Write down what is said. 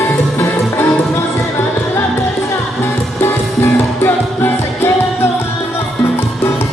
Unos se van a la pesca y otros se quedan tomando.